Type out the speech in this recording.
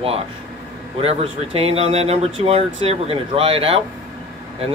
Wash. Whatever's retained on that number 200 sieve, we're going to dry it out, and